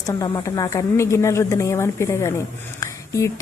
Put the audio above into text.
అన్నమాట. నాకు అన్ని గిన్నెలు రుద్దిన ఏమనిపించలే కానీ ఈ.